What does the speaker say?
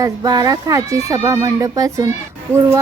बारा खाची सभामंडपासून पूर्व.